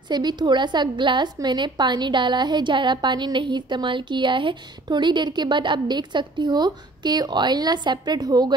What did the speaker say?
से भी थोड़ा सा ग्लास मैंने पानी डाला है, ज़्यादा पानी नहीं इस्तेमाल किया है। थोड़ी देर के बाद आप देख सकते हो कि ऑयल ना सेपरेट हो गया।